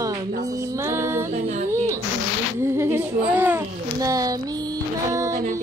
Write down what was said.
Mami, mami. Dishwashing. Mami, mami.